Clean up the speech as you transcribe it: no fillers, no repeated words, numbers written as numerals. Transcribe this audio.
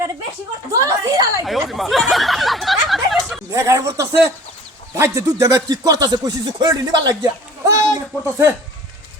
বেশি করতে। মেঘায় করতাছে ভাই, যে দুধ দেবে কি করতাছে কইছি যে খড়ি নিবার লাগিয়া এই করতাছে।